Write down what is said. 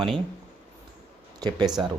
అని చెప్పేశారు.